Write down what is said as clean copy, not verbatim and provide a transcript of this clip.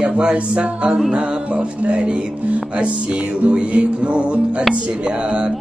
Вальса она повторит, а силу и кнут от себя.